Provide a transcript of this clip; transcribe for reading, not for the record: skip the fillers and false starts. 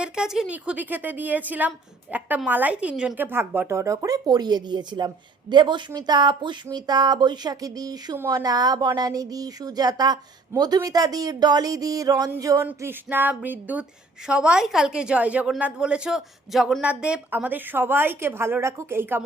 আজকে নিখুঁতি খেতে দিয়েছিলাম, একটা মালাই তিনজনকে ভাগ বটোয়ারা করে পরিয়ে দিয়েছিলাম। দেবস্মিতা, পুষ্মিতা, বৈশাখী দি, সুমনা, বনানী দি, সুজাতা, মধুমিতা দি, ডলি দি, রঞ্জন, কৃষ্ণা, বিদ্যুৎ, সবাই কালকে জয় জগন্নাথ বলেছ। জগন্নাথ দেব আমাদের সবাইকে ভালো রাখুক এই কামনা।